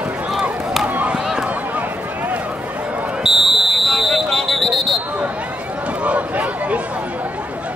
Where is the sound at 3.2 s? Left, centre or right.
Centre.